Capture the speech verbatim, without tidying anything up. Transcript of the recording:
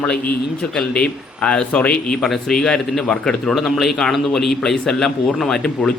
നമ്മൾ ഈ ഇഞ്ചക്കലിന്റെയും, സോറി, ഈ പറയുന്ന ശ്രീകാര്യത്തിന്റെ വർക്ക് എടുത്തിട്ടുള്ളത്. നമ്മൾ ഈ കാണുന്ന പോലെ ഈ പ്ലേസ് എല്ലാം പൂർണ്ണമായിട്ടും പൊളി.